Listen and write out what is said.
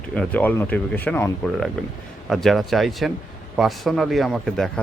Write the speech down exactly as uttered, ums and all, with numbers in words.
All notification on করে রাখবেন। আর যারা চাইছেন পার্সোনালি আমাকে দেখা।